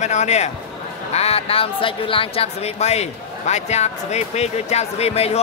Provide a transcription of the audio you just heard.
បងប្អូននេះ បាទ ដើមសាច់គឺឡើងចាប់សវី3 បាទ ចាប់សវី2 គឺចាប់សវីមេឃ។